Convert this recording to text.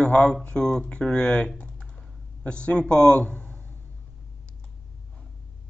How to create a simple.